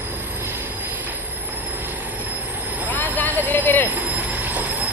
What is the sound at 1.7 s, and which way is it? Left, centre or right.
Train, right.